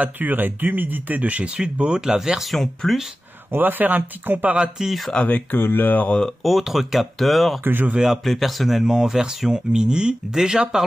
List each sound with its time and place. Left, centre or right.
0.0 s speech: right; by 2.4 s centre
2.5 s speech: centre
3.5 s speech: right
4.6 s speech: centre
5.1 s speech: left
5.6 s speech: left
6.4 s speech: centre
7.6 s speech: right
8.3 s speech: centre